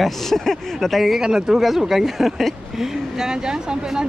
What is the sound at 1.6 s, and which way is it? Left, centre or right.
Speech, centre.